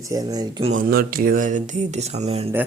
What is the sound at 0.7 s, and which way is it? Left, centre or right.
Speech, right.